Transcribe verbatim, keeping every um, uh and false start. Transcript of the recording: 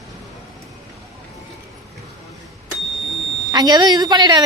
அங்கே எதுவும் இது பண்ணிடாத.